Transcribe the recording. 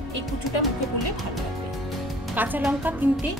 এই কুচুটা মুখে পড়লে ভালো লাগবে। কাঁচা লঙ্কা তিনটে।